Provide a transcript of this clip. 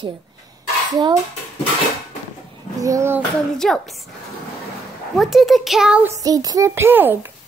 So, here's a little funny jokes. What did the cow say to the pig?